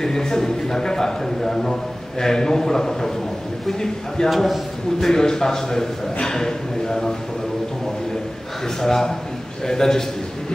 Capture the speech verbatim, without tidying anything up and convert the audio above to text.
Tendenzialmente in larga parte arriveranno eh, non con la propria automobile, quindi abbiamo ulteriore spazio da recuperare, poi alcuni arriveranno anche con la loro automobile che sarà eh, da gestire.